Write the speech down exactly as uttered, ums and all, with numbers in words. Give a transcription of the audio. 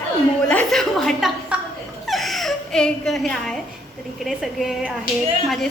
मोलाचा वाटा एक हे आहे. तर इकडे सगळे आहेत माझे.